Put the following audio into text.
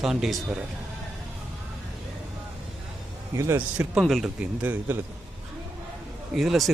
தாண்டீஸ்வரர். இதில் சிற்பங்கள் இருக்குது. இந்த இதில்.